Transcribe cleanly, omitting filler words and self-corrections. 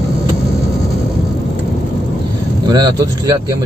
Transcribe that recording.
Lembrando a todos que já temos